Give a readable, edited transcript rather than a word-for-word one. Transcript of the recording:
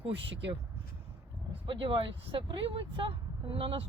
Кущиків. Сподіваюсь, все прийметься. На